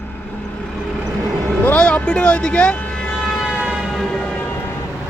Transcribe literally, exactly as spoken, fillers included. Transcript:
তোরা ওই অফবিটের ওইদিকে।